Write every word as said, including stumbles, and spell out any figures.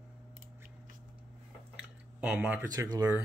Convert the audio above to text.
On my particular